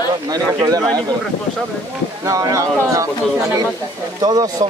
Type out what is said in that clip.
No hay ningún problema, no hay ningún responsable. No. Todos somos.